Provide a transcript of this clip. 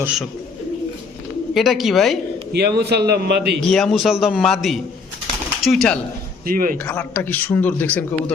দর্শক, এটা কি ভাই? গিয়া মুসালদম মাদি। গিয়া মুসালদম মাদি, চুইঠাল। জি ভাই। কালারটা কি সুন্দর দেখছেন কবুতর।